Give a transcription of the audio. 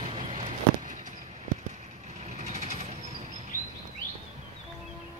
(no speech)